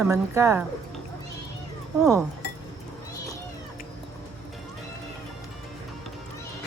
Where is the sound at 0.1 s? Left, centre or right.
Centre.